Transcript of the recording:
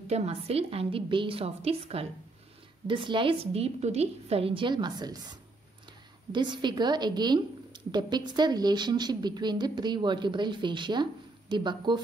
Muscle and the base of the skull. This lies deep to the pharyngeal muscles. This figure again depicts the relationship between the prevertebral fascia, the